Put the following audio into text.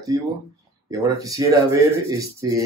Y ahora quisiera ver.